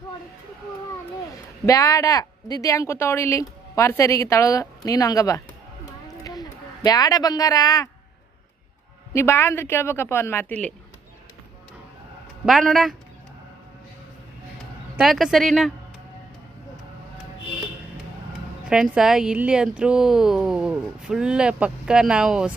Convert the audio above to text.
ಬ್ಯಾಡ ದಿದ್ದಿ, ಹಂಗೆ ಕೂತಾವಳಿ ಇಲ್ಲಿ ವಾರ್ಸರಿಗೆ ತಳಗ. ನೀನು ಹಂಗ ಬಾ. ಬ್ಯಾಡ ಬಂಗಾರ, ನೀ ಬಾ ಅಂದ್ರೆ ಕೇಳ್ಬೇಕಪ್ಪ ಒಂದು ಮಾತಿಲ್ಲಿ. ಬಾ ನೋಡ, ತಳಕ ಸರಿನಾ? ಫ್ರೆಂಡ್ಸ, ಇಲ್ಲಿ ಅಂತೂ ಫುಲ್ ಪಕ್ಕ ನಾವು.